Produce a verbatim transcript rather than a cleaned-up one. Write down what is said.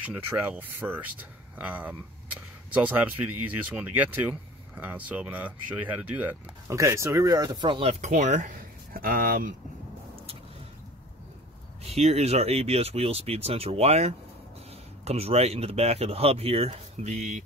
To travel first. Um, this also happens to be the easiest one to get to, uh, so I'm gonna show you how to do that. Okay, so here we are at the front left corner. Um, here is our A B S wheel speed sensor wire. Comes right into the back of the hub here. The